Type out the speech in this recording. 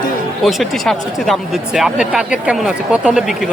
65-67 দাম দিচ্ছে। আপনার টার্গেট কেমন আছে, কত হলে বিক্রি?